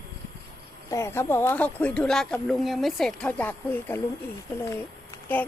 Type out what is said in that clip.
แต่เขาบอกว่าเขาคุยธุระกับลุงยังไม่เสร็จเขาอยากคุยกับลุงอีกก็เลยแกล้ง